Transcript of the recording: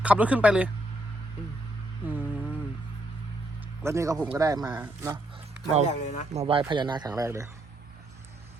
ขับรถขึ้นไปเลย แล้วนี่ก็ผมก็ได้มาเนาะ ครั้งแรกเลยนะ มาไหว้พญานาคครั้งแรกเลย